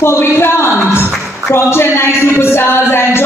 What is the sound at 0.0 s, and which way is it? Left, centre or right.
A man's voice, left.